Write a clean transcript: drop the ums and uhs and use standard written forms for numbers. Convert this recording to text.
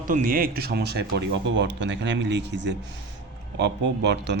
নিয়ে একটু সমস্যায় পড়ি। অপবর্তন, এখানে আমি লিখি যে অপবর্তন।